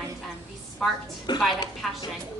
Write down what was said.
And be sparked by that passion.